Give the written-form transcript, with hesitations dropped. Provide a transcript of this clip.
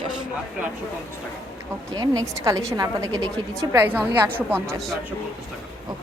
মাত্র 850 টাকা। ওকে, next collection আপনাদেরকে দেখিয়ে দিচ্ছি, প্রাইস অনলি 850। 850 টাকা। ওকে।